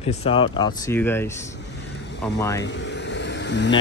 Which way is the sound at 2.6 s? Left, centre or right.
Left.